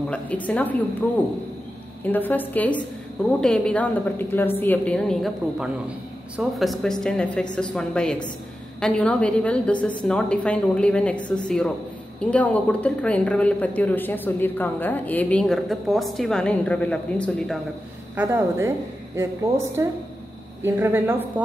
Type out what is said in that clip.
It's enough you prove in the first case root ab தான் அந்த particular C அப்படின்னு நீங்கள் prove பண்ணணும். So first question, fx is 1 by x, and you know very well this is not defined only when x is 0. இங்கே அவங்க கொடுத்துருக்கிற இன்டர்வெல்லை பற்றி ஒரு விஷயம் சொல்லியிருக்காங்க. ஏபிங்கிறது பாசிட்டிவான இன்டர்வெல் அப்படின்னு சொல்லிட்டாங்க. அதாவது closed interval of.